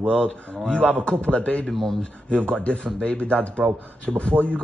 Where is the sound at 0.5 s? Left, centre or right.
Left.